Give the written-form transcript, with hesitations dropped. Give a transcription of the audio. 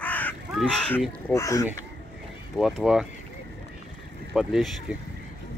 Лещи, окуни, плотва, подлещики.